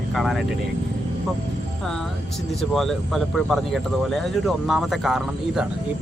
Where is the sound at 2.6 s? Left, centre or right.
Centre.